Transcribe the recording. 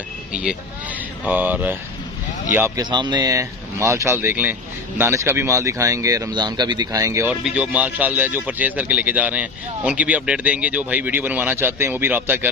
ये। और ये आपके सामने है, माल शाल देख लें। दानिश का भी माल दिखाएंगे, रमज़ान का भी दिखाएंगे, और भी जो माल शाल है जो परचेज़ करके लेके जा रहे हैं उनकी भी अपडेट देंगे। जो भाई वीडियो बनवाना चाहते हैं वो भी राब्ता कर।